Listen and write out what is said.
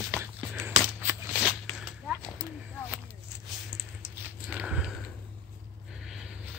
That tree fell weird.